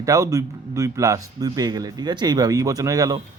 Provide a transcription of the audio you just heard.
এটাও 2 প্লাস 2 পেয়ে গেলে, ঠিক আছে? এইভাবে ই বচন হয়ে গেল।